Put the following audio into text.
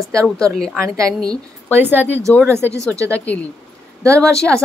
रस्त्यावर उतरले आणि त्यांनी परिसरातील जोड रस्त्याची स्वच्छता केली. दरवर्षी असा.